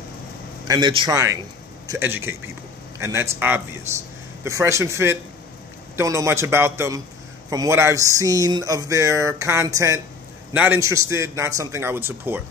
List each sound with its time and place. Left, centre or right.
0.7 s speech: centre